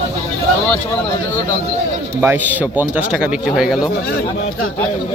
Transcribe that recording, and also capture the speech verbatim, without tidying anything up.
বাইশশো পঞ্চাশ টাকা বিক্রি হয়ে গেল।